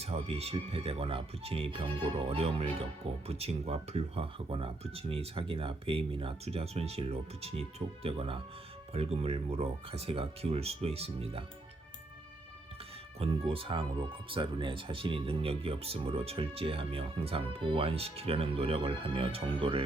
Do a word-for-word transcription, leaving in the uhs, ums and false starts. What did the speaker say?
사업이 실패되거나 부친의 병고로 어려움을 겪고 부친과 불화하거나 부친의 사기나 배임이나 투자 손실로 부친이 투옥되거나 벌금을 물어 가세가 기울 수도 있습니다. 권고사항으로 겁사룬에 자신이 능력이 없으므로 절제하며 항상 보완시키려는 노력을 하며 정도를.